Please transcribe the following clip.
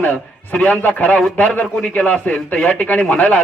स्त्रियांचा खरा उद्धार जर कोणी केला असेल तर या ठिकाणी म्हणायला.